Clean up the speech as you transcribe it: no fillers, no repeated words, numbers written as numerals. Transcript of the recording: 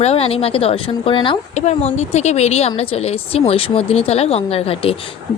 তোমরাও রানীমাকে দর্শন করে নাও। এবার মন্দির থেকে বেরিয়ে আমরা চলে এসেছি মহিষমর্দিনী তলার গঙ্গার ঘাটে।